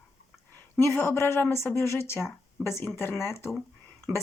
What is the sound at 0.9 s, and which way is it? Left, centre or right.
A woman's voice, left.